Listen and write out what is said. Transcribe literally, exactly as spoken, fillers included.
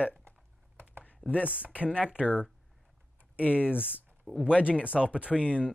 This connector is wedging itself between